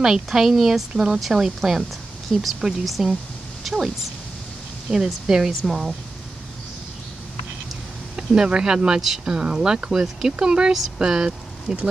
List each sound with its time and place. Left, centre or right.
0.0 s speech: centre
4.9 s speech: centre
5.5 s speech: centre
8.2 s a sound: centre
8.5 s speech: centre